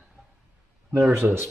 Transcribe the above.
There's a